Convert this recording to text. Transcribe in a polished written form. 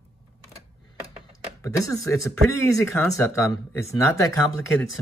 But it's a pretty easy concept. It's not that complicated to